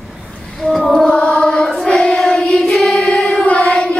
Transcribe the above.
What will you do when